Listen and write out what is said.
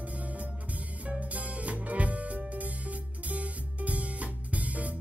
(no speech)